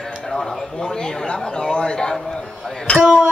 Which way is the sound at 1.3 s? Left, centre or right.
Left.